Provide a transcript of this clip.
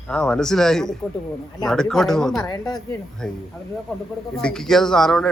ആ, മനസ്സിലായി. നടുക്കോട്ട് പോകുന്നു. അല്ല, നടുക്കോട്ട് പോകുന്നു. പറയേണ്ടതൊക്കെയാണ്. അയ്യോ. അവർക്ക് കൊണ്ടു കൊടുക്കുമ്പോ ഡിക്കിക്കകത്ത് സാധനം.